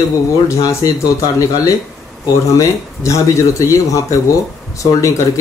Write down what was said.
वो बोल्ट यहाँ से दो तार निकाले और हमें जहाँ भी ज़रूरत है वहाँ पे वो सोल्डिंग करके।